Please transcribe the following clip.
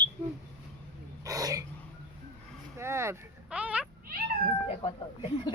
Sir.